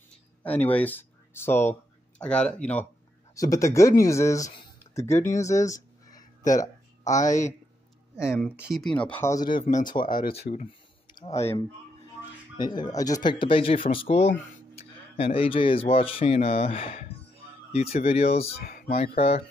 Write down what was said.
Anyways, so I got it, you know. So, but the good news is that I am keeping a positive mental attitude. I just picked up AJ from school, and AJ is watching YouTube videos, Minecraft.